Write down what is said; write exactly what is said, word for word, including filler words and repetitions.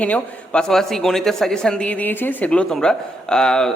নিও। পাশাপাশি গণিতের সাজেশান দিয়ে দিয়েছি, সেগুলো তোমরা।